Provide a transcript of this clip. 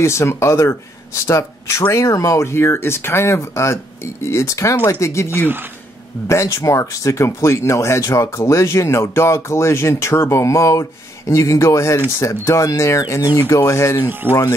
You some other stuff. Trainer mode here is kind of it's kind of like they give you benchmarks to complete. No hedgehog collision, no dog collision, turbo mode, and you can go ahead and set done there, and then you go ahead and run the